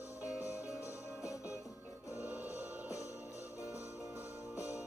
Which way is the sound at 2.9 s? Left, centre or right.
Left.